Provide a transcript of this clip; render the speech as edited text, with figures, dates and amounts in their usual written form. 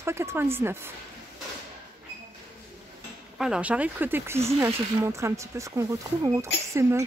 3,99 €. Alors, j'arrive côté cuisine, hein, je vais vous montrer un petit peu ce qu'on retrouve. On retrouve ces mugs.